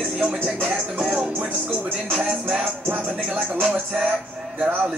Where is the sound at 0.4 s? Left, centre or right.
Right.